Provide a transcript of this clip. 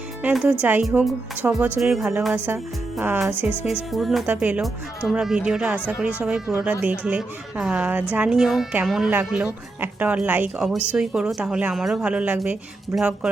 তো যাই হোক, 6 বছরের ভালোবাসা শেষমেশ পূর্ণতা পেল। তোমরা ভিডিওটা আশা করি সবাই পুরোটা দেখলে, জানিও কেমন লাগলো। একটা লাইক অবশ্যই করো, তাহলে আমারও ভালো লাগবে ব্লগ।